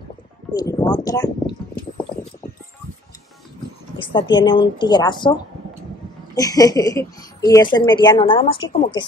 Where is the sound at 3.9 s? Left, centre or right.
Centre.